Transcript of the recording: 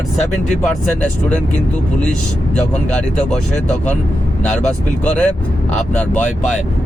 70% student কিন্তু police যখন গাড়িতে বসে তখন নার্ভাস ফিল করে, আপনার ভয় পায়।